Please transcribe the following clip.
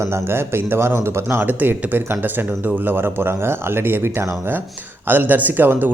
வந்தாங்க. இப்போ இந்த வாரம் வந்து பார்த்தீங்கன்னா அடுத்த 8 பேர் கண்டஸ்டன்ட் வந்து உள்ளே வர போகிறாங்க. ஆல்ரெடி எவிட் ஆனவங்க. அதில் தர்சிகா வந்து.